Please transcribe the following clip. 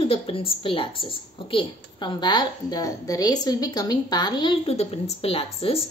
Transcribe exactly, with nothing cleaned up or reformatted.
To the principal axis. Okay, from where the, the rays will be coming parallel to the principal axis.